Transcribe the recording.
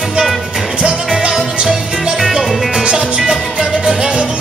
Know. You turn it around and say you gotta go. Such a lucky time to have.